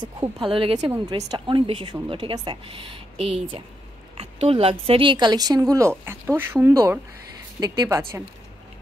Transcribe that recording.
খুব ভালো লেগেছে এবং ড্রেসটা অনেক বেশি সুন্দর, ঠিক আছে? এই যে এত লাক্সারি এই কালেকশনগুলো এত সুন্দর, দেখতেই পাচ্ছেন।